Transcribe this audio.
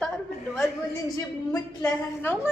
طار منه، نولي نجيب مثلها هنا. والله.